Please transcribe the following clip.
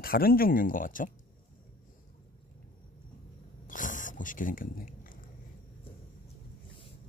다른 종류인 것 같죠? 멋있게 생겼네.